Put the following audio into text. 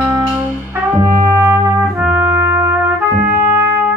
(no speech)